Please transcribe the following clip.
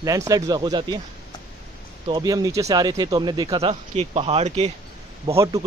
Landslide हो जाती है। तो अभी हम नीचे से आ रहे थे तो हमने देखा था कि एक पहाड़ के बहुत टुकड़े।